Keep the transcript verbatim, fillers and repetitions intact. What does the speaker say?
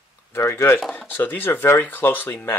Very good. So these are very closely matched.